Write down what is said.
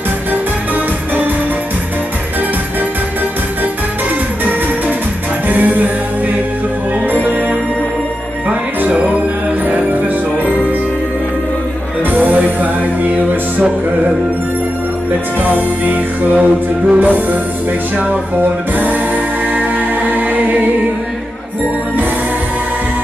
Maar nu heb ik gevonden waar ik zo naar heb gezocht. Een mooi paar nieuwe sokken met van die grote blokken, speciaal voor mij. Voor mij.